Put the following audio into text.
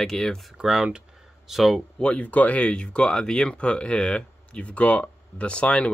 Negative, ground. So what you've got here, you've got at the input here, you've got the sine.